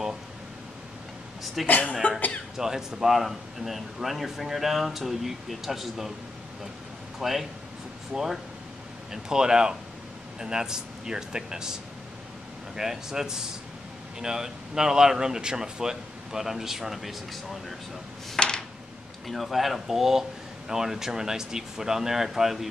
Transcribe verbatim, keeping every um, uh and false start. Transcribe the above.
Stick it in there until it hits the bottom, and then run your finger down till you it touches the, the clay f- floor, and pull it out, and that's your thickness. Okay, so that's, you know, not a lot of room to trim a foot, but I'm just running a basic cylinder. So, you know, if I had a bowl and I wanted to trim a nice deep foot on there, I'd probably leave